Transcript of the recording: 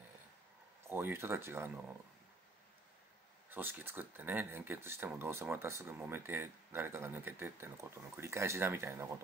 こういう人たちが組織作ってね、連結してもどうせまたすぐ揉めて誰かが抜けてってのことの繰り返しだみたいなこと。